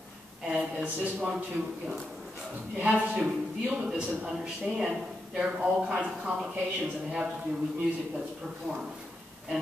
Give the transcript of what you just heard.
And is this going to, you have to deal with this and understand there are all kinds of complications that have to do with music that's performed. And